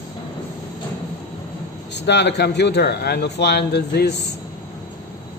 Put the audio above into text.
Start the computer and find this.